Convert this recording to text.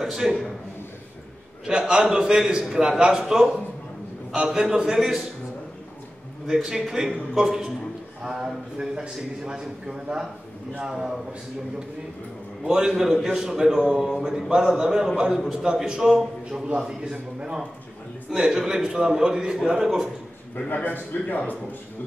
Εντάξει. Και αν το θέλεις, κρατάς το, αν δεν το θέλεις, δεξί κλικ, κόφκεις το. Αν θέλεις να ξεκινήσει βάση πιο μετά ή να κόψεις λίγο πιο πριν. Μπορείς με το cursor, με την μπάρα δαμέ να το πάρεις μπροστά πίσω. Και όπου το αφήκεις εγκομμένο. Ναι, και βλέπεις το δαμέ, ό,τι δείχνει δαμέ κόφκει. Πρέπει να κάνεις κλικ για να το κόψεις.